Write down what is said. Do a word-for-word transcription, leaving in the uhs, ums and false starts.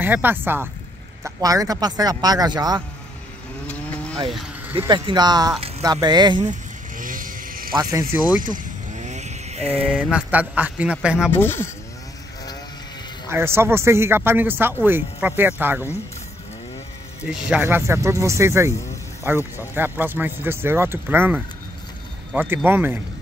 Repassar. Tá quarenta parcelas pagas já. Aí, bem pertinho da, da B R, né? quatrocentos e oito. É, na cidade Arpina, Pernambuco. Aí é só você ligar para negociar o proprietário. Hein? Desde já agradeço a todos vocês aí. Valeu, pessoal. Até a próxima, se Deus quiser. Lote plana. Lote bom mesmo.